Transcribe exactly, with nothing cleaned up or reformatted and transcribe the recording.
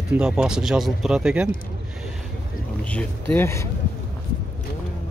Мында баасы жазылып турат экен. Ноль жети.